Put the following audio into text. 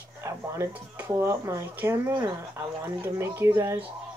I wanted to pull out my camera. I wanted to make you guys.